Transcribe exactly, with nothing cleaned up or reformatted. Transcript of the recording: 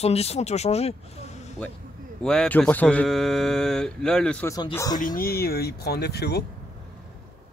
soixante-dix fonds, tu vas changer? Ouais. Ouais, parce Tu vas pas changer. Que là, le soixante-dix Polini, euh, il prend neuf chevaux.